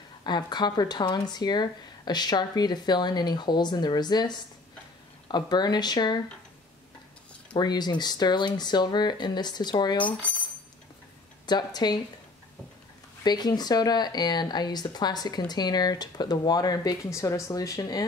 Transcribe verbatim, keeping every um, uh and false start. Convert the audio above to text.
I have copper tongs here, a Sharpie to fill in any holes in the resist, a burnisher. We're using sterling silver in this tutorial, duct tape, baking soda, and I use the plastic container to put the water and baking soda solution in.